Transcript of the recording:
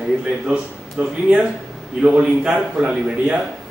Añadirle dos líneas y luego linkar con la librería.